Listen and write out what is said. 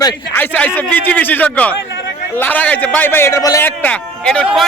আইসে আইসে বিজি বিশেষজ্ঞ লারা গাইছে। ভাই ভাই, এটা বলে একটা, এটা।